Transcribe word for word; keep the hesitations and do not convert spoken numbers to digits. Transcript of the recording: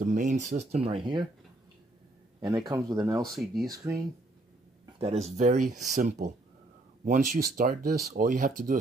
The main system right here, and it comes with an L C D screen that is very simple. Once you start this, all you have to do is